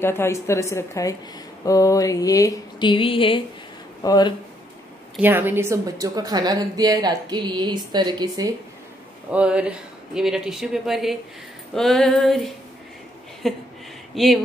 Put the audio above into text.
का था, इस तरह से रखा है। और ये टीवी है और यहाँ मैंने सब बच्चों का खाना रख दिया है रात के लिए इस तरीके से। और ये मेरा टिश्यू पेपर है और ये।